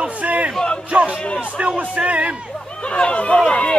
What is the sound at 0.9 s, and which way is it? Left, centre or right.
Music, right.